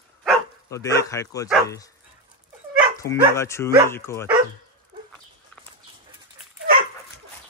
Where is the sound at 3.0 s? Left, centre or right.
Centre.